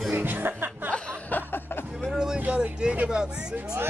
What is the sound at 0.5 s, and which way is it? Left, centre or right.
Music, right.